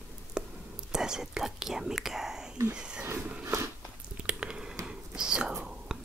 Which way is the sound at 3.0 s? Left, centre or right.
Right.